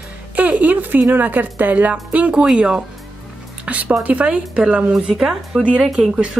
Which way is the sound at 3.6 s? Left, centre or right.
Right.